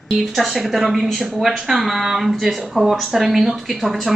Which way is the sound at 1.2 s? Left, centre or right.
Centre.